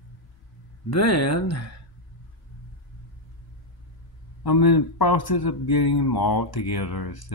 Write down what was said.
Then I'm in the process of getting them all together.